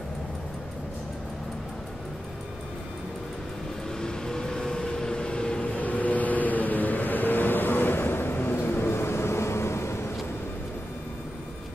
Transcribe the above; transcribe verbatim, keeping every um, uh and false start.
(no speech)